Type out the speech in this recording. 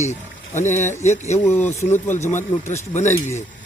અને એક એવું સુન્નત વલ જમાતનું ટ્રસ્ટ બનાવીએ.